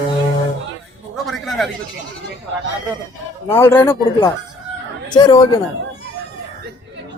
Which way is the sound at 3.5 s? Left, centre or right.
Centre.